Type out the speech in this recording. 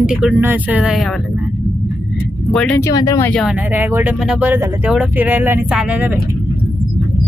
तिकडून असं यावं लागणार. गोल्डनची मात्र मजा होणार आहे. गोल्डन म्हणा बरं झालं, तेवढं फिरायला आणि चालायला भेटेल.